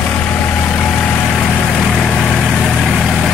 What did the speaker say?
(no speech)